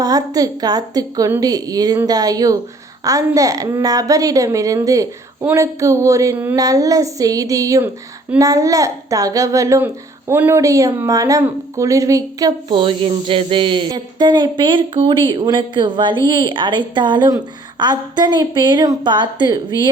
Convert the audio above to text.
பார்த்து காத்து கொண்டு இருந்தாயோ அந்த நபரிடமிருந்து உனக்கு ஒரு நல்ல செய்தியும் நல்ல தகவலும் உன்னுடைய மனம் குளிர்விக்கப் போகின்றது. எத்தனை பேர் கூடி உனக்கு வழியை அடைத்தாலும் அத்தனை பேரும் பார்த்து.